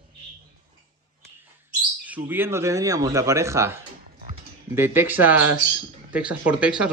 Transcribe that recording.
Subiendo tendríamos la pareja de Texas, Texas por Texas.